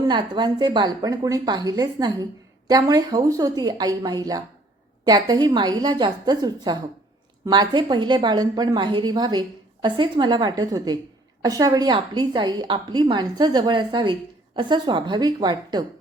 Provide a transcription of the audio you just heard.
नातवांचे बालपण कुणी पाहिलेच नाही, त्यामुळे हौस होती आई माईला. त्यातही माईला जास्तच उत्साह. माझे पहिले बाळंतपण माहेरी व्हावे असेच मला वाटत होते. अशावेळी आपलीच आई, आपली माणसं जवळ असावीत असं स्वाभाविक वाटतं.